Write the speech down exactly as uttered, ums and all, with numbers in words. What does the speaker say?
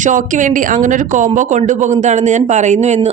ഷോയ്ക്ക് വേണ്ടി അങ്ങനെ ഒരു കോംബോ കൊണ്ടുപോകുന്നതാണെന്ന് ഞാൻ പറയുന്നു എന്ന്.